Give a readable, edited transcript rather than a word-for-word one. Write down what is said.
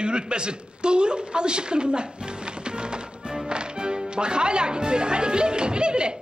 Yürütmesin. Doğru, alışıktır bunlar. Bak hala gitmedi. Hadi güle güle güle güle.